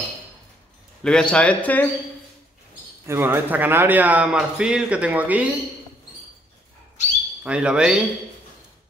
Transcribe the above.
Le voy a echar este. Y bueno, esta canaria marfil que tengo aquí. Ahí la veis.